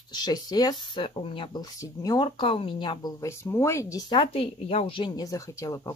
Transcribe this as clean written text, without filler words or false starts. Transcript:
6S, у меня был седьмерка, у меня был восьмой, 10-й я уже не захотела покупать.